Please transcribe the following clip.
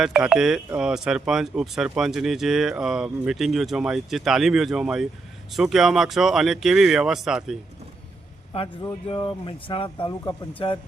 ખાતે સરપંચ, ઉપસરપંચની જે મિટિંગ યોજવામાં આવી, જે તાલીમ યોજવામાં આવી, શું કહેવા માગશો અને કેવી વ્યવસ્થા હતી? આજ રોજ મહેસાણા તાલુકા પંચાયત.